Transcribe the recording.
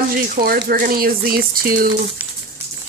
Bungee cords, we're going to use these to